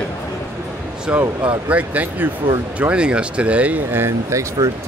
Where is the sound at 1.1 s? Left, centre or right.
Centre.